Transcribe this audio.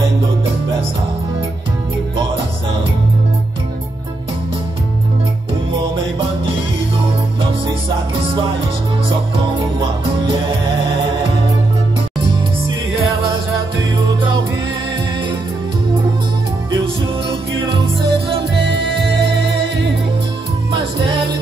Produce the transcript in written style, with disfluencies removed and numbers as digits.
Depressa meu coração. Um homem bandido não se satisfaz só com uma mulher. Se ela já tem outra alguém, eu juro que não sei também, mas deve.